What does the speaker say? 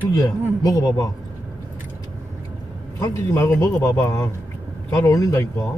그게 먹어봐봐. 삼키지 말고 먹어봐봐. 잘 어울린다니까.